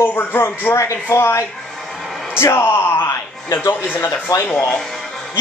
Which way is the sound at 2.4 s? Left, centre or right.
Left.